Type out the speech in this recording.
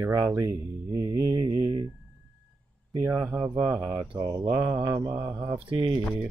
לי, באהבת עולם אהבתיך.